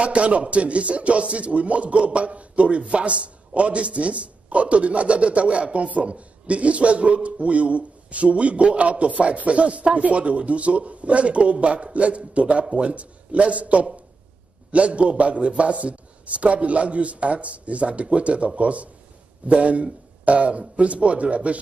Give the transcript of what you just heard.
That kind of thing. It's injustice. We must go back to reverse all these things. Go to the Niger Delta where I come from. The East-West Road, should we go out to fight first before they will do so? Let's go back to that point. Let's stop. Let's go back, reverse it, scrap the Land Use Act. It's antiquated, of course. Then principle of derivation.